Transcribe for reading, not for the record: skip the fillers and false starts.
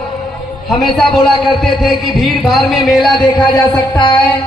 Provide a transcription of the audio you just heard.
हमेशा बोला करते थे कि भीड़ भाड़ में मेला देखा जा सकता है।